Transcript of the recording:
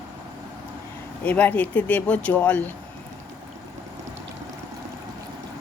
এবার এতে দেব জল।